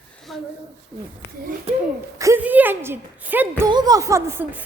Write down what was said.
Kız yiyencin. Sen doğum afanısın.